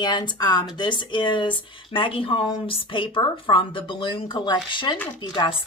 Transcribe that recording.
And this is Maggie Holmes paper from the Bloom collection. If you guys